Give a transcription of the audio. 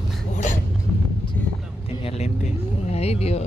Tenía lentes. Ay, Dios.